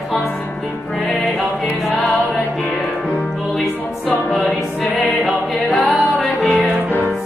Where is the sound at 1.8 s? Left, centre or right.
Centre.